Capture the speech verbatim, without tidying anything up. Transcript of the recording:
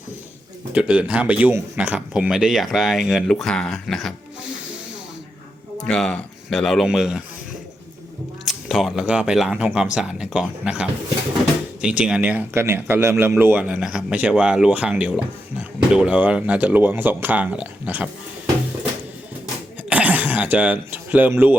จุดอื่นห้ามไปยุ่งนะครับ ผมไม่ได้อยากได้เงินลูกค้านะครับ ก็เดี๋ยวเราลงมือ ถอดแล้วก็ไปล้างทำความสะอาดกันก่อนนะครับ จริง ๆ อันเนี้ยก็เนี่ยก็เริ่มเริ่มรั่วแล้วนะครับ ไม่ใช่ว่ารั่วข้างเดียวหรอกนะผมดูแล้วว่าน่าจะรั่วทั้งสองข้างแหละนะครับ อาจจะเริ่มรั่ว